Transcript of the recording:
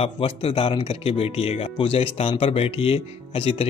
आप वस्त्र धारण करके बैठिएगा। पूजा स्थान पर बैठिए, अच्छी तरह।